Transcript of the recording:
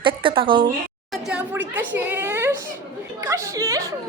দেখতে থাকো। আচ্ছা, পরীক্ষা শেষ, পরীক্ষা শেষ।